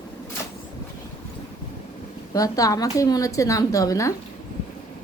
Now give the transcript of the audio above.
এবার তো আমাকেই মনে হচ্ছে নামতে হবে না।